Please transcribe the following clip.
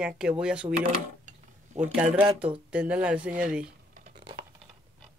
Que voy a subir hoy, porque al rato tendrán la reseña de.